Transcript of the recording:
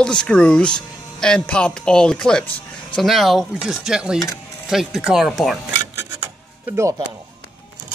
The screws and popped all the clips. So now we just gently take the car apart. The door panel.